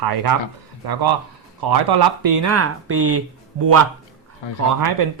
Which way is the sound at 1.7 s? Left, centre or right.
Right.